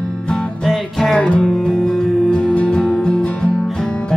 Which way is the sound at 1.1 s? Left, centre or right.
Centre.